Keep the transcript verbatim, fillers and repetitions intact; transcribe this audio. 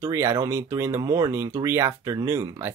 three, I don't mean three in the morning, three afternoon. I